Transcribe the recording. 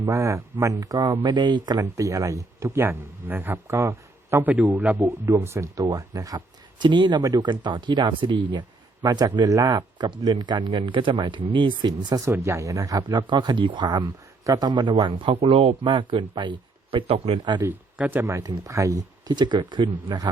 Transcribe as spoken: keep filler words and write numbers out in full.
ว่ามันก็ไม่ได้การันตีอะไรทุกอย่างนะครับ ก็ต้องไปดูระบุดวงส่วนตัวนะครับ ทีนี้เรามาดูกันต่อที่ดาวพฤหัสบดีเนี่ยมาจากเรือนลาภกับเรือนการเงินก็จะหมายถึงหนี้สินซะส่วนใหญ่นะครับ แล้วก็คดีความก็ต้องมาระวังเพราะโลภมากเกินไป ไปตกเรือนอริก็จะหมายถึงภัยที่จะเกิดขึ้นนะครับ